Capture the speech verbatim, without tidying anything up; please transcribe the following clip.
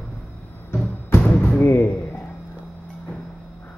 はい、次。